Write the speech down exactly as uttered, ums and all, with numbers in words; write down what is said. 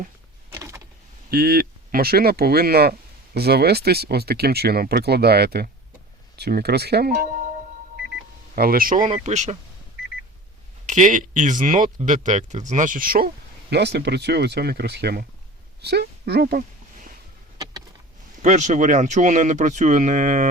І машина повинна завестись ось таким чином. Прикладаєте цю мікросхему. Але що воно пише? Key is not detected. Значить, що? У нас не працює оця мікросхема. Все, жопа. Перший варіант, чого вона не працює, не.